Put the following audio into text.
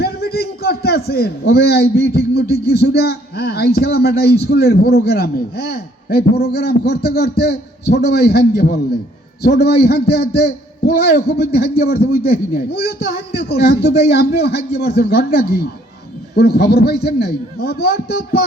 Meeting করতেছেন? ওবে I meeting মুটিং কিছু না। হ্যাঁ। আইছিলাম একটা স্কুলের প্রোগ্রামে। হ্যাঁ। এই প্রোগ্রাম করতে করতে ছোট ভাই হান দিয়ে পড়লে, ছোট ভাই হানতে হানতে পোলায় খুব হান দিয়ে পারছে, বুঝতেই নাই। মুইও তো হান্দে করছি। এখন তো তাই আপনিও হান দিয়ে পারছেন, ঘটনা কি? কোনো খবর পাইছেন নাই? খবর তো।